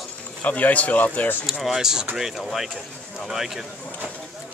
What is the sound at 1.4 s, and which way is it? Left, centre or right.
Speech, centre.